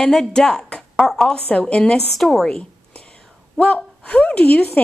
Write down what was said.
And the duck are also in this story. Well, who do you think?